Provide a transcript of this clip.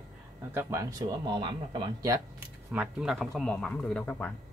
Các bạn sửa mò mẫm là các bạn chết. Mạch chúng ta không có mò mẫm được đâu các bạn.